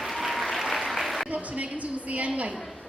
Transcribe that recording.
പ്രൊഫഷനായിരിക്കും choose ചെയ്യാൻ Y?